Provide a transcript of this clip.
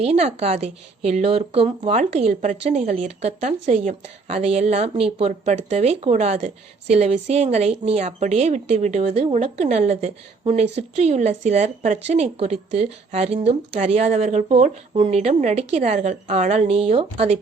வீணாக்காதே. எல்லோருக்கும் வாழ்க்கையில் பிரச்சனைகள் இருக்கத்தான் செய்யும். அதையெல்லாம் நீ பொருட்படுத்தவே கூடாது. சில விஷயங்களை நீ அப்படியே விட்டு விடுவது உனக்கு நல்லது. உன்னை சுற்றியுள்ள சிலர் பிரச்சனை குறித்து அறிந்தும் அறியாதவர்கள் போல் உன்னிடம் நடிக்கிறார்கள். ஆனால் நீயோ அதை